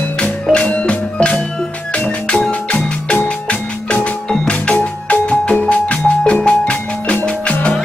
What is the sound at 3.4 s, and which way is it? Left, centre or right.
Music, centre.